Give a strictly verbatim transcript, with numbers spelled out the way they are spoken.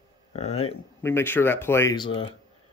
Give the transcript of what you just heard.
All right, let me make sure that plays. Uh,